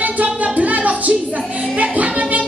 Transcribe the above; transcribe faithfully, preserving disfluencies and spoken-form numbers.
Of the blood of Jesus, the covenant.